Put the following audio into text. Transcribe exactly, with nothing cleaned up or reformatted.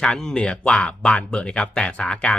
ชั้นเหนือกว่าบานเบิร์นะครับแต่สถานการณ์